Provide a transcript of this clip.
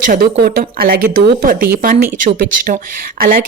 చదువుకోవటం, అలాగే ధూప దీపాన్ని చూపించటం, అలాగే.